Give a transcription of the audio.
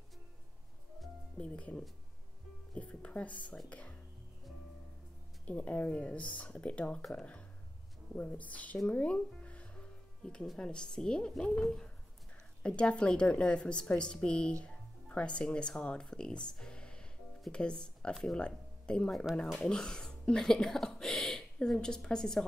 Maybe we can, if we press like in areas a bit darker where it's shimmering, you can kind of see it maybe. I definitely don't know if I'm supposed to be pressing this hard for these because I feel like they might run out any minute now because I'm just pressing so hard.